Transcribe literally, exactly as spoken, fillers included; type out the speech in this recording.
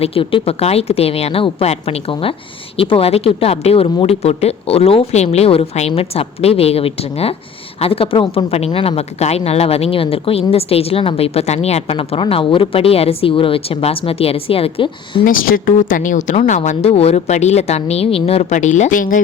வதக்கி விட்டு இப்போ காய்க்கு தேவையான உப்பு ஆட் பண்ணிக்கோங்க. இப்போ வதக்கி விட்டு அப்படியே ஒரு மூடி போட்டு ஒரு லோ ஃப்ளேம்லேயே ஒரு ஃபைவ் மினிட்ஸ் அப்படியே வேக விட்டுருங்க. அதுக்கப்புறம் ஓப்பன் பண்ணிங்கன்னா நமக்கு காய் நல்லா வதங்கி வந்திருக்கும். இந்த ஸ்டேஜில் நம்ம இப்போ தண்ணி ஆட் பண்ண போகிறோம். நான் ஒரு படி அரிசி ஊற வச்சேன், பாஸ்மதி அரிசி. அதுக்கு one is to two தண்ணி ஊற்றணும். நான் வந்து ஒரு படியில் தண்ணியும் இன்னொரு படியில் தேங்காய்.